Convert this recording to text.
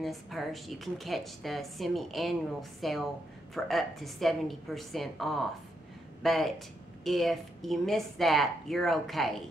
This purse, you can catch the Semiannual sale for up to 70% off. But if you miss that, you're okay.